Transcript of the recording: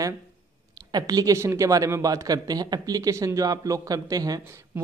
Application के बारे में बात करते हैं। एप्लीकेशन जो आप लोग करते हैं।